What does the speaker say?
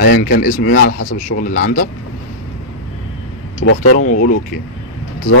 ايا كان اسمه إيه على حسب الشغل اللي عندك، وبختارهم وأقول okay. تظهر.